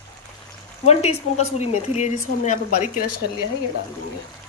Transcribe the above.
1 teaspoon कसूरी मेथी लिए जिसको हमने यहाँ पर बारीक क्रश कर लिया है, ये डाल देंगे।